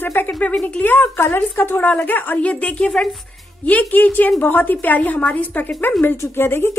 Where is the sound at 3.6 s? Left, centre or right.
Left.